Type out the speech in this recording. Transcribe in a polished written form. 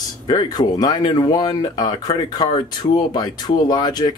Very cool. 9-in-1 credit card tool by Toologic.